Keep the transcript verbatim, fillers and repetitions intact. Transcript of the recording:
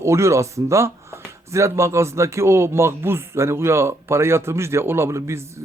Oluyor aslında. Ziraat Bankası'ndaki o makbuz, yani ya para yatırmış diye olabilir. Biz.